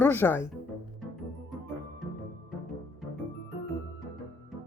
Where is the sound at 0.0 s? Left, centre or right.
Centre.